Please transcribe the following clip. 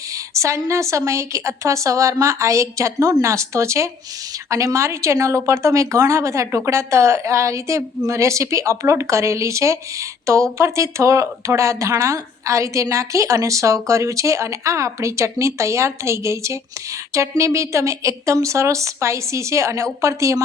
સાંજના સમયે કે અથવા સવારમાં આ એક જાતનો નાસ્તો છે. અને મારી ચેનલ ઉપર તો મેં ઘણા બધા ઢોકળા આ રીતે રેસીપી અપલોડ કરેલી છે. તો ઉપરથી થોડા ધાણા આ રીતે નાખી અને સર્વ કર્યું છે અને આ આપણી ચટણી તૈયાર થઈ ગઈ છે. ચટણી બી તમે એકદમ સરસ સ્પાઇસી છે અને ઉપરથી એમાં.